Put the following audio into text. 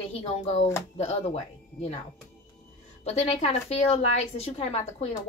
He gonna go the other way, you know. But then they kind of feel like, since you came out the Queen of